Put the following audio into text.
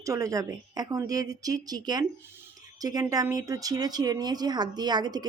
চলে যাবে। এখন দিয়ে দিচ্ছি চিকেন। চিকেনটা আমি একটু ছিঁড়ে ছিঁড়ে নিয়েছি হাত দিয়ে, আগে থেকে।